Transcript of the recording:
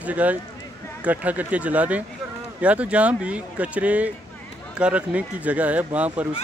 जगह इकट्ठा करके जला दें, या तो जहाँ भी कचरे का रखने की जगह है वहाँ पर उस।